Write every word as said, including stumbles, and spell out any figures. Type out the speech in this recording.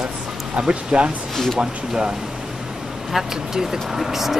And which dance do you want to learn? I have to do the.